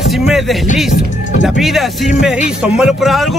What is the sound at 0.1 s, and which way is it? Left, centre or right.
Speech, centre.